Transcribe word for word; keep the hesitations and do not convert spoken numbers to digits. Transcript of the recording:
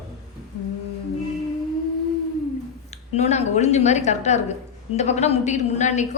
இன்னொன்று அங்கே ஒளிஞ்ச மாதிரி கரெக்டாக இருக்குது. இந்த பக்கம்னா முட்டிக்கிட்டு முன்னாடி நிற்கும்.